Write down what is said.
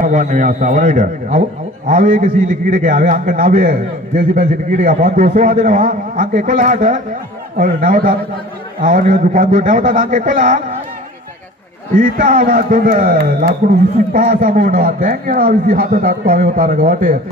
වන්නේ මේ අවස්ථාව වන විට. ආවේගශීලී ක්‍රීඩකයා මේ අංක 9 ජර්සි පැන් සිටි ක්‍රීඩකයා පන්දුව ඔසවා දෙනවා අංක 11ට. නැවතත් ආවනිවතු පන්දුව නැවතත් අංක 11. ඊටමත් හොඳ ලකුණු 25 සම වනවා. දැන් යනවා 27 දක්වා මෙම තරග වටය.